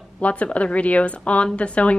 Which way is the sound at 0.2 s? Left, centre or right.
Left.